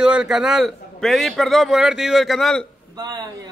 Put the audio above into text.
Del canal. Pedí perdón por haberte ido del canal.